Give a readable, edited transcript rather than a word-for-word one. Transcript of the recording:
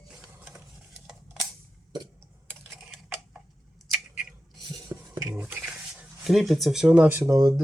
От. Кріпиться всього-навсього на